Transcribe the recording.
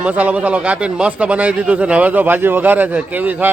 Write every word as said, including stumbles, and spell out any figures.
મસાલો મસાલો કાપીને મસ્ત બનાવી દીધું છે ને હવે જો ભાજી વઘારે છે, કેવી થાય.